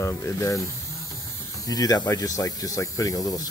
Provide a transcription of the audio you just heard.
And then you do that by just like putting a little